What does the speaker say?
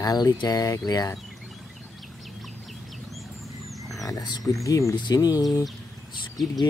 Kali cek, lihat. Ada Squid Game di sini. Squid Game.